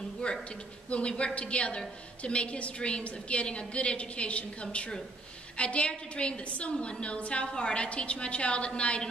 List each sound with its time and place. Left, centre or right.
0.2 s a man's voice: left